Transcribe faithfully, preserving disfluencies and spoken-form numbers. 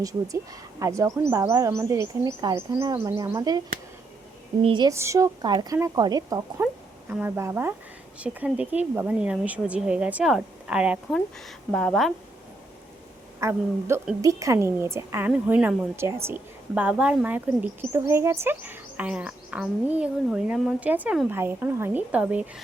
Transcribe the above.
ভোজি। আর যখন বাবা আমাদের এখানে কারখানা, মানে আমাদের নিজস্ব কারখানা করে, তখন আমার বাবা সেখান থেকেই বাবা নিরামিষভোজী হয়ে গেছে। আর এখন বাবা দীক্ষা নিয়ে নিয়েছে, আর আমি হরিনাম মন্ত্রে আছি। বাবা আর মা এখন দীক্ষিত হয়ে গেছে, আর আমি এখন হরিনাম মন্ত্রে আছি। আমার ভাই এখন হয়নি, তবে।